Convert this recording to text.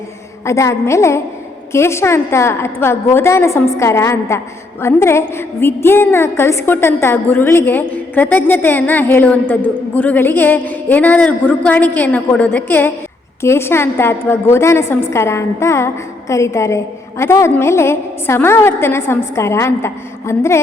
ಅದಾದಮೇಲೆ ಕೇಶಾಂತ ಅಥವಾ ಗೋದಾನ ಸಂಸ್ಕಾರ ಅಂತ. ಅಂದರೆ ವಿದ್ಯೆಯನ್ನು ಕಲಿಸ್ಕೊಟ್ಟಂಥ ಗುರುಗಳಿಗೆ ಕೃತಜ್ಞತೆಯನ್ನು ಹೇಳುವಂಥದ್ದು. ಗುರುಗಳಿಗೆ ಏನಾದರೂ ಗುರುಕಾಣಿಕೆಯನ್ನು ಕೊಡೋದಕ್ಕೆ ಕೇಶಾಂತ ಅಥವಾ ಗೋದಾನ ಸಂಸ್ಕಾರ ಅಂತ ಕರೀತಾರೆ. ಅದಾದಮೇಲೆ ಸಮಾವರ್ತನ ಸಂಸ್ಕಾರ ಅಂತ. ಅಂದರೆ.